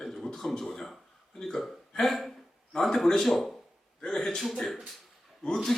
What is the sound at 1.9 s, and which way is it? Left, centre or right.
Hiccup, centre.